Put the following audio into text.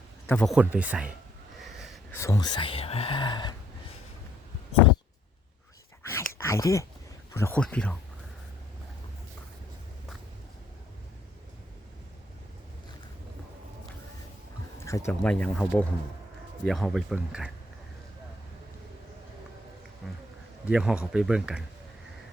แต่ว่าคนไปไส สงสัยว่า โอ้ย อาย อายเด้ พุ้นน่ะคนพี่น้อง เขาเจ้ามาหยังเฮาบ่ฮู้ เดี๋ยวเฮาไปเบิ่งกัน เดี๋ยวเฮาเข้าไปเบิ่งกัน